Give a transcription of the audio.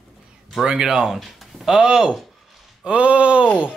Bring it on. Oh! Oh!